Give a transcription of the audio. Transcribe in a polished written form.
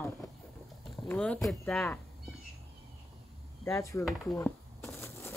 Look at that. That's really cool.